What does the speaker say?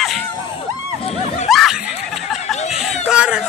Corre.